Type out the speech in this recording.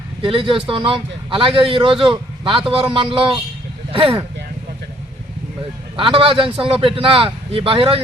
తెలియజేస్తున్నాం. అలాగే ఈరోజు నాతవరం మండలం తాండవా జంక్షన్లో పెట్టిన ఈ బహిరంగ